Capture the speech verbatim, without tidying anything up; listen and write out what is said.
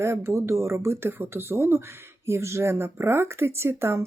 Буду робити фотозону і вже на практиці там.